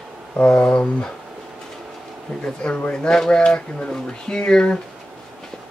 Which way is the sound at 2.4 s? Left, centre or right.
Left.